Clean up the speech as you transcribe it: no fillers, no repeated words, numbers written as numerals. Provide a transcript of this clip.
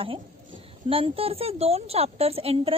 आहे. नंतरचे दोन चॅप्टर्स एंट्रन्स.